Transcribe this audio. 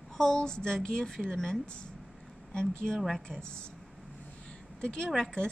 Holds the gill filaments and gill rakers. The gill rakers